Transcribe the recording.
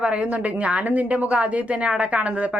പറയുന്നുണ്ട്, ഞാനും നിന്റെ മുഖം ആദ്യം തന്നെ ആടെ കാണുന്നത്.